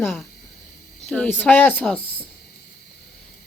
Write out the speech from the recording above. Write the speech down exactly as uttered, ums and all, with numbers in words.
না, কি soya sauce.